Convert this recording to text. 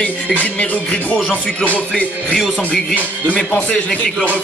Et gris de mes regrets gros, j'en suis que le reflet. Griot sans gris-gris, de mes pensées, je n'écris que le reflet.